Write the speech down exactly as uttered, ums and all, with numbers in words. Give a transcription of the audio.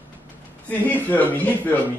See, he feel me. He feel me.